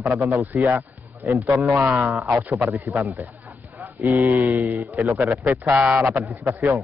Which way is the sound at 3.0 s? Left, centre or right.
Right.